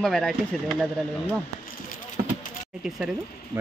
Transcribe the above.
ತುಂಬ ವೆರೈಟೀಸ್ ಇದೆ ಎಲ್ಲದರಲ್ಲೂ ಅಲ್ವಾ? ವೆರೈಟೀಸ್ ಸರ್ ಇದು?